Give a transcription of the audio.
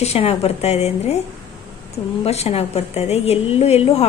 ಚೆನ್ನಾಗಿ ಬರ್ತಾ ಇದೆ ಅಂದರೆ ತುಂಬ ಚೆನ್ನಾಗಿ ಬರ್ತಾ ಇದೆ. ಎಲ್ಲೂ ಎಲ್ಲೂ.